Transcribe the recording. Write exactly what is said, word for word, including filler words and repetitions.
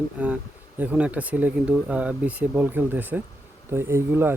এখন একটা ছেলে কিন্তু বিচে বল খেলতেছে। তো এইগুলো।